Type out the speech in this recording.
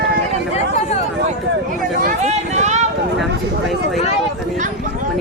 ঠান্ডা ঠান্ডা ভাব ছিল, স্নান করতে খুব মজা হয়েছে। তো আমি নামছি ভয়ে ভয়ে। তো ওখানে মানে।